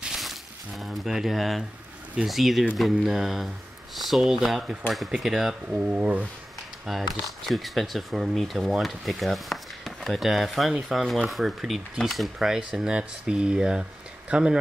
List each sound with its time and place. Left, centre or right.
0.0 s a sound: centre
2.2 s speech: centre
5.7 s speech: centre
6.9 s speech: centre